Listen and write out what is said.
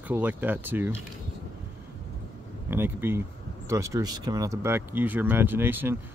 Cool like that too. And they could be thrusters coming out the back. Use your imagination.